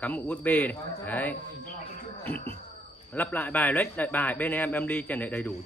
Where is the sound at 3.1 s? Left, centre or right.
Centre.